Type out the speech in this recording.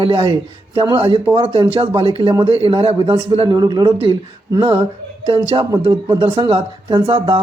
आहे. त्यामुळे अजित पवार त्यांच्याच बालेकिल्ल्यामध्ये येणाऱ्या विधानसभेला निवडणूक लढवतील न त्यांच्या मतदारसंघात त्यांचा.